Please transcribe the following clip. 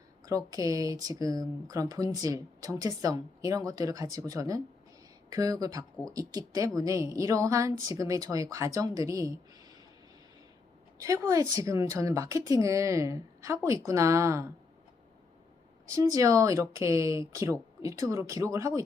그렇게 지금 그런 본질, 정체성 이런 것들을 가지고 저는 교육을 받고 있기 때문에 이러한 지금의 저의 과정들이 최고의 지금 저는 마케팅을 하고 있구나. 심지어 이렇게 유튜브로 기록을 하고